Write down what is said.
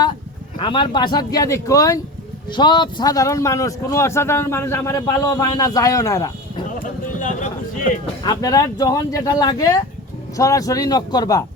আমার বাসাত গিয়া দেখুন সব সাধারণ মানুষ, কোনো অসাধারণ মানুষ আমারে ভালো পায় না, যায়ও না এরা। আপনারা যখন যেটা লাগে সরাসরি নক করবা।